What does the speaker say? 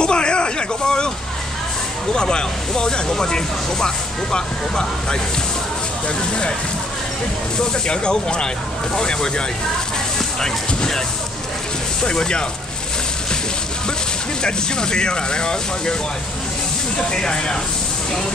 500了，现在500了，500块哦，500我真係500钱，500，500，500，来，来，来，做这条较好看来，500尔无食，来，来，对无食？你带一箱就济了啦，来我叫过来，你这济来啦。